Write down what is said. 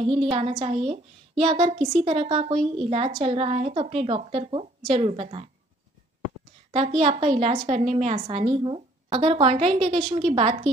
नहीं लिया जाना चाहिए, या अगर किसी तरह का कोई इलाज चल रहा है तो अपने डॉक्टर को ज़रूर बताएं ताकि आपका इलाज करने में आसानी हो। अगर कॉन्ट्राइंडिकेशन की बात की।